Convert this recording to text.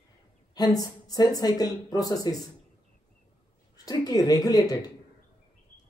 Hence, cell cycle process is strictly regulated.